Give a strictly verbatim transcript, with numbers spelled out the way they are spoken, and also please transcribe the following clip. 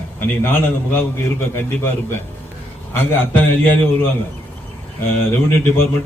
அன்னைக்கு நானும் அந்த முகாமுக்கு இருப்பேன், கண்டிப்பா இருப்பேன். அங்க அத்தனை அதிகாரியும் வருவாங்க. Revenue department.